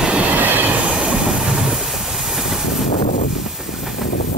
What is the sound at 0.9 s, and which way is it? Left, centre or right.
Train, right.